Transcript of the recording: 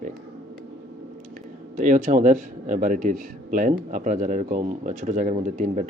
তো এই হচ্ছে আমাদের বাড়িটির প্ল্যান। আপনারা যারা এরকম ছোটো জায়গার মধ্যে 3 বেডরুম।